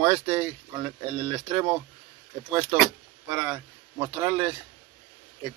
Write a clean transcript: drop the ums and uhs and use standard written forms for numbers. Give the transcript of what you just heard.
Este, con el extremo he puesto para mostrarles que.